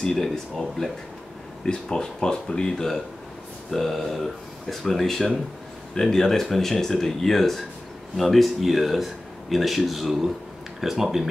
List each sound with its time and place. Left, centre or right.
0.0 s speech: centre
1.7 s speech: centre